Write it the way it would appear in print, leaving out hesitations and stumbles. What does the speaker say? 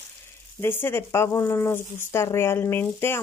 De ese de pavo no nos gusta realmente.